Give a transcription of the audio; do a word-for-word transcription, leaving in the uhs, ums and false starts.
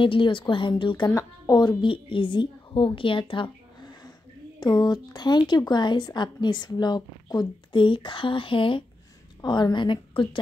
मेरे लिए उसको हैंडल करना और भी इजी हो गया था। तो thank you guys, आपने इस व्लॉग को देखा है और मैंने कुछ।